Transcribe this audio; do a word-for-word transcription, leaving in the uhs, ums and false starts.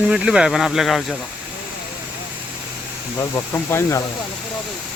मिटली bye पण आपल्या गावच्या आता. बरं, भक्कम पाणी झाला.